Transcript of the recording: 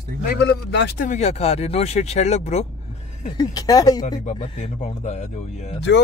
नहीं, मतलब नाश्ते में क्या खा रहे हो? No shit Sherlock bro. क्या है? पता नहीं बाबा, 3 पाउंड ਦਾ आया जो भी है। जो।